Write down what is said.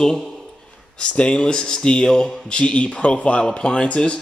Stainless steel GE profile appliances.